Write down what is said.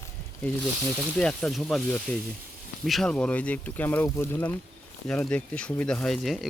এই যে দেখুন, এটা কিন্তু একটা ঝোপা ভিউয়ার্স, এই যে বিশাল বড়। এই যে একটু ক্যামেরা উপরে ধরলাম যেন দেখতে সুবিধা হয় যে।